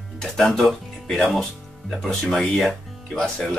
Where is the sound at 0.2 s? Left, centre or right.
Centre.